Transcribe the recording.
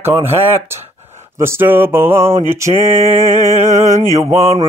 On hat, the stubble on your chin, you one.